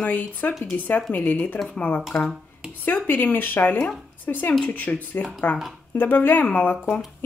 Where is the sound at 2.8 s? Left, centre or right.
Left.